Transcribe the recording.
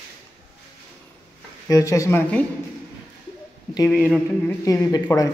ఇది వచ్చేసి మనకి TV unit, TV పెట్టుకోవడానికి.